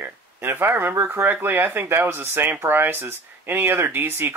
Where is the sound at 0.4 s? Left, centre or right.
Right.